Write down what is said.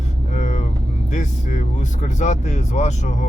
десь ускользати з вашого.